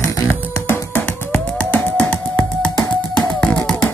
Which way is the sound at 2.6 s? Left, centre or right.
Left.